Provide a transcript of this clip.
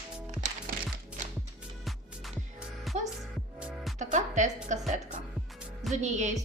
Ось така тест-касетка. З однієї